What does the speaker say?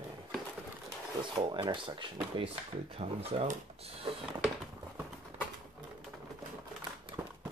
So this whole intersection basically comes out.